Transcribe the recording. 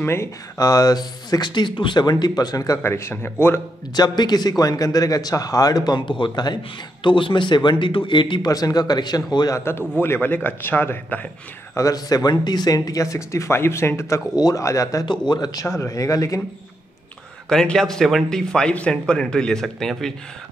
में 60 to 70% का correction है। और जब भी किसी कॉइन के अंदर एक अच्छा हार्ड पंप होता है तो उसमें 70 to 80% का करेक्शन हो जाता है, तो वो लेवल एक अच्छा रहता है। अगर 70 सेंट या 65 सेंट तक और आ जाता है तो और अच्छा रहेगा, लेकिन करेंटली आप 75 सेंट पर एंट्री ले सकते हैं। फिर।